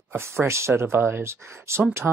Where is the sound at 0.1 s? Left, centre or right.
Right.